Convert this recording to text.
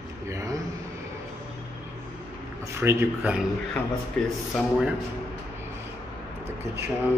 Yeah. A fridge, you can have a space somewhere. The kitchen.